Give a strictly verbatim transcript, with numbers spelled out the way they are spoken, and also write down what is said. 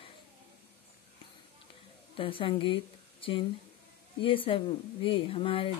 तो संगीत, चिन्ह, ये सब भी हमारे।